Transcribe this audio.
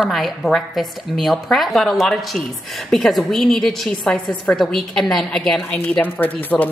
For my breakfast meal prep. Got a lot of cheese because we needed cheese slices for the week. And then again, I need them for these little